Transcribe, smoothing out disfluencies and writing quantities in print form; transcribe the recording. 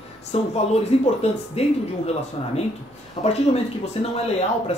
São valores importantes dentro de um relacionamento. A partir do momento que você não é leal para